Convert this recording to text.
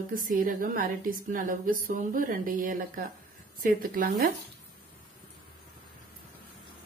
சீரகம், அரை டீஸ்பூன் அளவுக்கு சோம்பு, 2 ஏலக்காய் சேர்த்துக்கலாங்க.